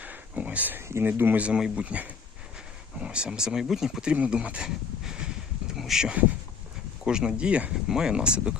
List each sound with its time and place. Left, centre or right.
0.0 s a sound: right
0.8 s speech: right
1.0 s speech: right
1.4 s speech: right
4.0 s speech: right
5.7 s a sound: centre
7.0 s speech: centre